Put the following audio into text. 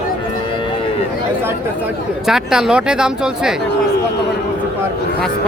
চারটা লটে দাম চলছে। 5।